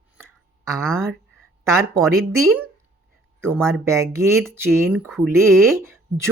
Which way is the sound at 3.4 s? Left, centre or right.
Centre.